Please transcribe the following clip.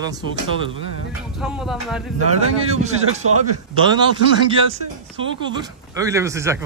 Soğuk su alıyoruz. Bu ne ya? Utanmadan verdi bize. Nereden geliyor bu sıcak su abi? Dağın altından gelse soğuk olur. Öyle bir sıcak.